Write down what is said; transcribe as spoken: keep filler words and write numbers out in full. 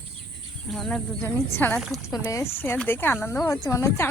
আমরা দুজনেই ছাড়াতে চলে এসেছি, আর দেখে আনন্দ হচ্ছে, মনে হচ্ছে।